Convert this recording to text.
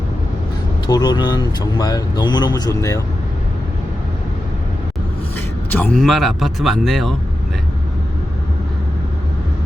도로는 정말 너무너무 좋네요. 정말 아파트 많네요. 네.